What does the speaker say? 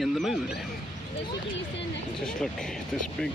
In the mood. Just look at this big